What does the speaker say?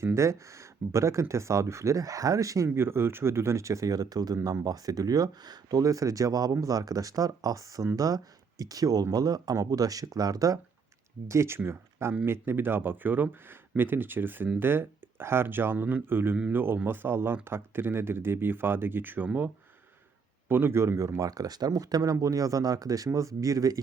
Metinde bırakın tesadüfleri, her şeyin bir ölçü ve düzen içerisinde yaratıldığından bahsediliyor. Dolayısıyla cevabımız arkadaşlar aslında 2 olmalı ama bu da şıklarda geçmiyor. Ben metne bir daha bakıyorum. Metin içerisinde her canlının ölümlü olması Allah'ın takdiri nedir diye bir ifade geçiyor mu? Bunu görmüyorum arkadaşlar. Muhtemelen bunu yazan arkadaşımız 1 ve